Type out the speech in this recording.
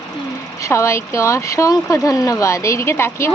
সবাইকে অসংখ্য ধন্যবাদ। এইদিকে তাকিয়ে।